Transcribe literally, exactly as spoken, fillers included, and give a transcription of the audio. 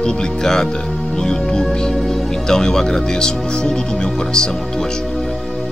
Publicada no YouTube. Então eu agradeço do fundo do meu coração a tua ajuda.